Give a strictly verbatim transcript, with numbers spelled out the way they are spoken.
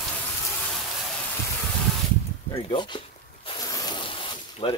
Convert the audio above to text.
There you go. Let it.